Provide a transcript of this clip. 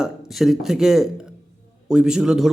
সেদিক থেকে ওই বিষয়গুলো ধরব।